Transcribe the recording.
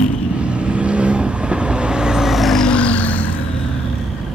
(no speech)